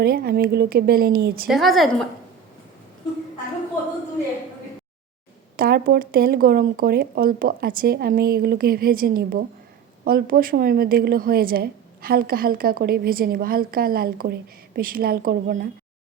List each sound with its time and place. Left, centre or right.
0.0 s a woman's voice: right
1.5 s a woman's voice: centre
5.5 s a woman's voice: right